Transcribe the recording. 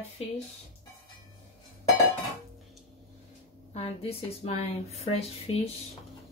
Fish, and this is my fresh fish.